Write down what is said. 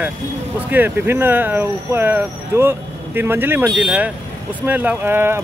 उसके विभिन्न जो तीन मंजिली मंजिल है उसमें।